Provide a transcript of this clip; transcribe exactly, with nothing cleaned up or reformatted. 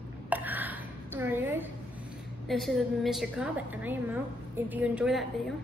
Alright, guys. This is Mister Cobb, and I am out. If you enjoy that video,